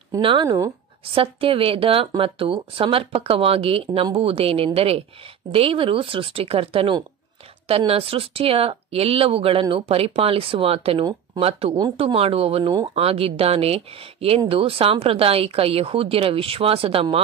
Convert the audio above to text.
ನಾನು ಸತ್ಯವೇದ ಮತ್ತು ಸಮರ್ಪಕವಾಗಿ ನಂಬುವುದೇನೆಂದರೆ, ದೇವರು ಸೃಷ್ಟಿಕರ್ತನು, ತನ್ನ ಸೃಷ್ಟಿಯ ಎಲ್ಲವುಗಳನ್ನು ಪರಿಪಾಲಿಸುವಾತನು ಮತ್ತು ಉಂಟು ಮಾಡುವವನೂ ಆಗಿದ್ದಾನೆ ಎಂದು ಸಾಂಪ್ರದಾಯಿಕ ಯಹೂದ್ಯರ ವಿಶ್ವಾಸದ.